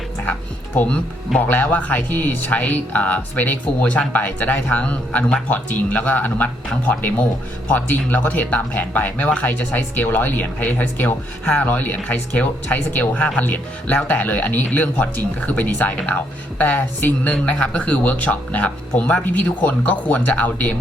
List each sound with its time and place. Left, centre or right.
0.9 s speech: centre